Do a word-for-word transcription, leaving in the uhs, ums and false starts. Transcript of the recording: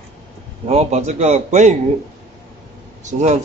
然后把这个鲑鱼身上。